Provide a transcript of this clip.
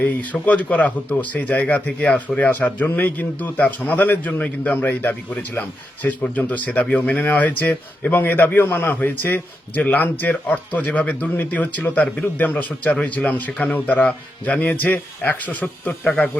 এই শোকজ করা হতো, সেই জায়গা থেকে আর সরে আসার জন্যই কিন্তু, তার সমাধানের জন্যই কিন্তু আমরা এই দাবি করেছিলাম। শেষ পর্যন্ত সে দাবিও মেনে নেওয়া হয়েছে এবং এ দাবিও মানা হয়েছে যে লাঞ্চের অর্থ যেভাবে দুর্নীতি হচ্ছিল তার বিরুদ্ধে আমরা সোচ্চার হয়েছিলাম, সেখানেও তারা জানিয়েছে 170 টাকা করে।